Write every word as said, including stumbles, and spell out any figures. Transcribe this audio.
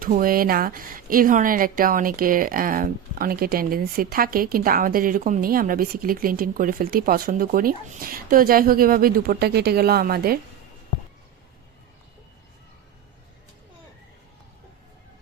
ধোয়ে না, এই ধরনের একটা অনেকে অনেকে টেন্ডেন্সি থাকে, কিন্তু আমাদের এরকম নেই। আমরা basically clean tin করে ফেলতেই পছন্দ করি। তো যাই হোক, এভাবে দুপুরটা কেটে গেল আমাদের।